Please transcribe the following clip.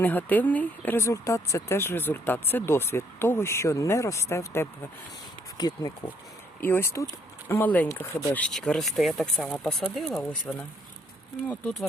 Негативний результат — це теж результат, це досвід того, що не росте в тебе в квітнику. І ось тут маленька хебешечка росте, я так само посадила, ось вона. Ну, тут